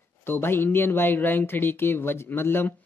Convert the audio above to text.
तो भाई Indian bike driving 3 के मतलब।